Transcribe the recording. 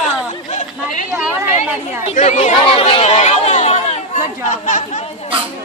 María, ahora María. Good job.